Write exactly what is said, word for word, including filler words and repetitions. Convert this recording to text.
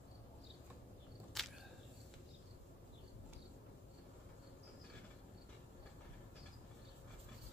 (no speech)